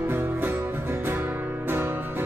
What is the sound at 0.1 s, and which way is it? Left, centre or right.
Music, right.